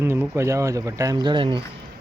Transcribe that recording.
મૂકવા જવા છે, પણ ટાઈમ જડે નહીં.